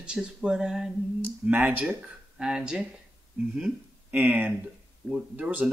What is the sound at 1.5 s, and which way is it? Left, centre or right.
Speech, right.